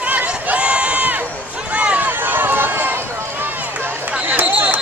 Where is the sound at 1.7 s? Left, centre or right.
Right.